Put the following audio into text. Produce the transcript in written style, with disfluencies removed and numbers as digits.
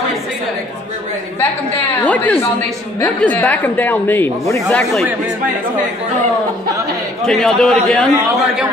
Back them down. What does back them down mean? What exactly? Explain it. Go ahead. Can y'all do it again?